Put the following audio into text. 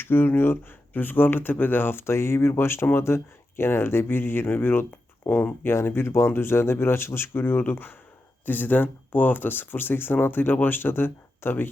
Görünüyor. Rüzgarlı Tepe'de hafta iyi bir başlamadı. Genelde 1.20, 1.10 yani bir bandı üzerinde bir açılış görüyorduk diziden. Bu hafta 0.86 ile başladı. Tabii.